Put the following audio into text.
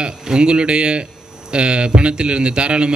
உங்களுடைய பணத்திலிருந்து தாராளமாக.